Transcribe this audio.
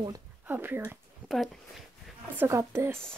Up here, but I also got this.